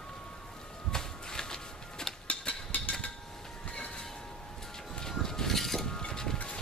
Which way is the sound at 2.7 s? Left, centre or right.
Left.